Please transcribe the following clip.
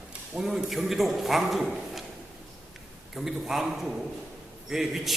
오늘은 경기도 광주에 위치.